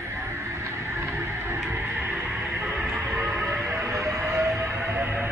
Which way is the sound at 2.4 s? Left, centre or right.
Centre.